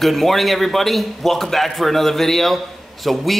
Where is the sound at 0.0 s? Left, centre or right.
Centre.